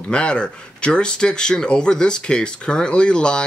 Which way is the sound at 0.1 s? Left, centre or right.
Centre.